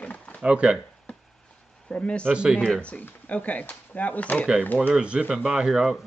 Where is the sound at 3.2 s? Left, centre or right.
Left.